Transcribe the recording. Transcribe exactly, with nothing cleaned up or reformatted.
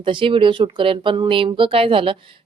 तशी video shoot करेन. पण नेमकं काय झालं?